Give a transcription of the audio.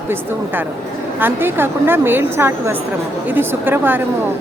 సమర్పిస్తూ ఉంటారు. అంతేకాకుండా మేల్చాట్ వస్త్రము, ఇది శుక్రవారము.